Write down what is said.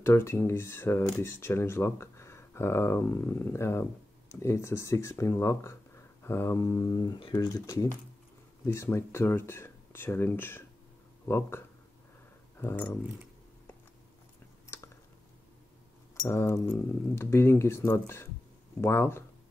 Third thing is this challenge lock. It's a 6-pin lock. Here's the key. This is my third challenge lock. The beading is not wild.